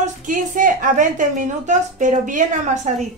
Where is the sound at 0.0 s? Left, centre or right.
Right.